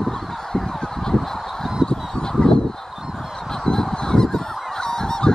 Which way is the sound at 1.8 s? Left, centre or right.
Left.